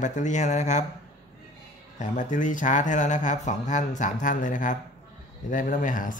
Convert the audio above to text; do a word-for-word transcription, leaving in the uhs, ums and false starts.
แบตเตอรี่ให้แล้วนะครับ แถมแบตเตอรี่ชาร์จให้แล้วนะครับสองท่านสามท่านเลยนะครับ จะได้ไม่ต้องไปหา